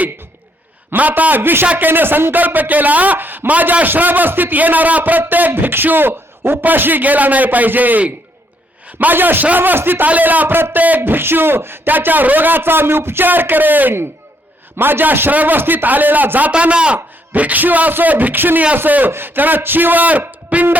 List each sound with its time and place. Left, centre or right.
0.9 s a man's voice: right
1.6 s a man's voice: right
1.9 s a man's voice: right
10.1 s a man's voice: right
15.3 s a man's voice: right
16.5 s a man's voice: right